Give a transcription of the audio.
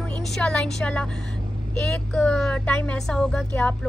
इंशाल्लाह इंशाल्लाह एक टाइम ऐसा होगा कि आप लोग।